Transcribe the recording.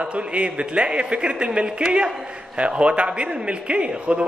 طول إيه؟ بتلاقي فكرة الملكية، هو تعبير الملكية، خدوا.